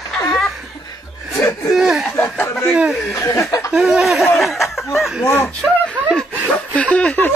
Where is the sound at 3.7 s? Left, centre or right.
Centre.